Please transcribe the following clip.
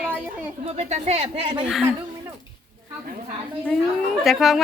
มันเป็นตาแซ่บแท้อันนี้ เจะคลอง.